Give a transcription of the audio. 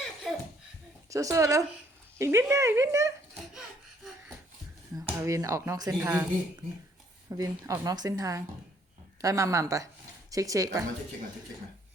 สู้ๆแล้วอีกนิดเดียวอีกนิดเดียว ภาวินออกนอกเส้นทาง นี่นี่ ภาวินออกนอกเส้นทาง ไปมาหม่ำไป เช็คเช็คไป มาเช็คเช็คมาเช็คเช็คมา